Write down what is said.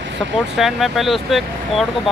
Support stand मैं पहले उस पर कॉर्ड को।